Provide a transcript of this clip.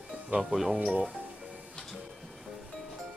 그래갖고 용어.